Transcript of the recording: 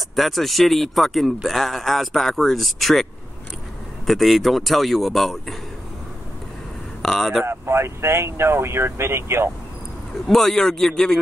That's a shitty fucking ass backwards trick that they don't tell you about. Yeah, by saying no, you're admitting guilt. Well, you're giving